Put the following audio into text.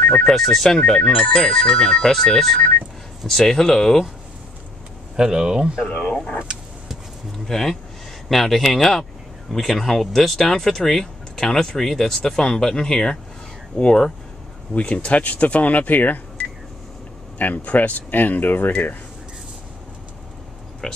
Or press the send button up there. So we're going to press this and say hello. Hello. Hello. Okay. Now to hang up, we can hold this down for three, the count of three, that's the phone button here, or we can touch the phone up here and press end over here. Press.